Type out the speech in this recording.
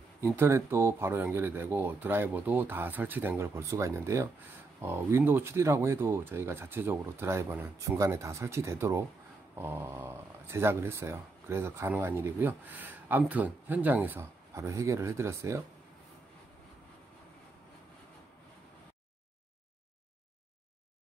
인터넷도 바로 연결이 되고 드라이버도 다 설치된 걸 볼 수가 있는데요. 윈도우 7이라고 해도 저희가 자체적으로 드라이버는 중간에 다 설치되도록 제작을 했어요. 그래서 가능한 일이고요. 아무튼 현장에서 바로 해결을 해드렸어요.